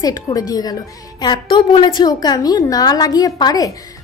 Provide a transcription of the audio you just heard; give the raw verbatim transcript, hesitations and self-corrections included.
Set করে দিয়ে গেল। এত বলেছি ওকে আমি, না লাগিয়ে পারে।